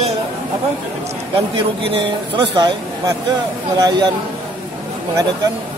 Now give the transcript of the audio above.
Apa ganti rugi ini selesai, maka nelayan mengadakan.